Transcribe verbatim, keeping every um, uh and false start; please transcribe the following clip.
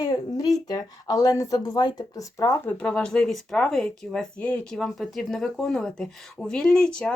Мрійте, але не забувайте про справи, про важливі справи, які у вас є, які вам потрібно виконувати у вільний час.